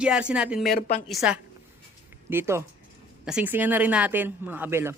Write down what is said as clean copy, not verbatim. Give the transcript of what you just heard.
GRC natin, meron pang isa dito. Nasingsingan na rin natin, mga kabel.